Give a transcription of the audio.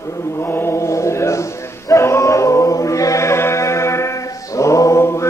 Home. Oh, yeah. Oh,